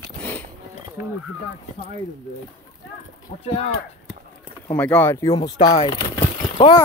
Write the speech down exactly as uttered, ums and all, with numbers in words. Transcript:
As soon as the back side of this. Watch out! Oh my god, you almost died. Ah!